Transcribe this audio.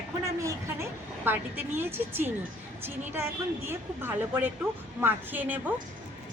এখন আমি এখানে বাটিতে নিয়েছি চিনি। চিনিটা এখন দিয়ে খুব ভালো করে একটু মাখিয়ে নেব।